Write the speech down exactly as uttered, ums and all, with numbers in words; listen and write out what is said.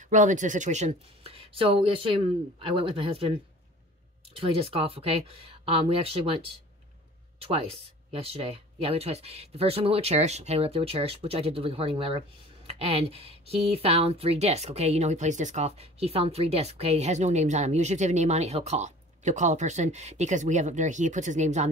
Relevant to the situation. So yesterday I went with my husband to play disc golf, okay? Um, we actually went twice yesterday. Yeah, we went twice. The first time we went with Cherish, okay, we were up there with Cherish, which I did the recording, whatever. And he found three discs, okay? You know he plays disc golf. He found three discs, okay? He has no names on them. Usually if they have a name on it, he'll call. He'll call a person because we have up there, he puts his names on.